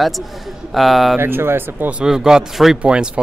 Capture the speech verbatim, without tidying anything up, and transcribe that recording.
That. Um, Actually, I suppose we've got three points for.